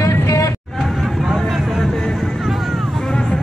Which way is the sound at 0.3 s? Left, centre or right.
Left.